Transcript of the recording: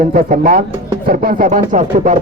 यांचा सन्मान सरपंच साहेबांच्या हस्ते पार.